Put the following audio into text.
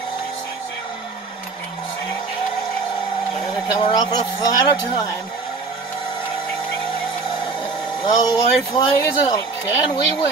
They're coming around for the final time. The white flag is out. Can we win?